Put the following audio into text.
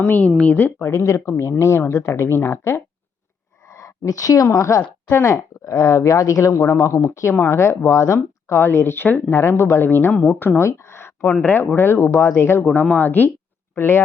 சுவாமியின் மீது படிந்திருக்கும் எண்ணெயை வந்து தடவினாக்க நிச்சயமாக அத்தனை வியாதிகளும் குணமாகும். முக்கியமாக வாதம், கால் எரிச்சல், நரம்பு பலவீனம், மூட்டு நோய் போன்ற உடல் உபாதைகள் குணமாகி பிள்ளையார்.